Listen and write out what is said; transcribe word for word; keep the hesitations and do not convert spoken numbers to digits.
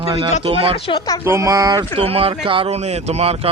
হয় না। তোমার তোমার তোমার কারণে তোমার।